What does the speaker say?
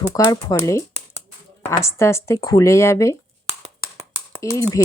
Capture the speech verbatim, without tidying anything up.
ঢোকার ফলে আস্তে আস্তে খুলে যাবে। এর।